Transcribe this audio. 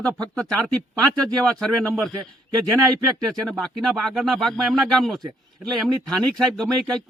તો ફક્ત 4થી 5 જ એવા સર્વે નંબર છે કે જેના ઇફેક્ટ છે અને બાકીના આગળના ભાગમાં એમના ગામનો છે. એટલે એમની સ્થાનિક સાહેબ ગમે એ કંઈક.